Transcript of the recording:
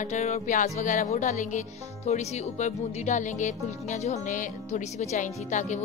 टमाटर और प्याज वगैरह वो डालेंगे, थोड़ी सी ऊपर बूंदी डालेंगे, फुल्कियाँ जो हमने थोड़ी सी बचाई थी ताकि वो।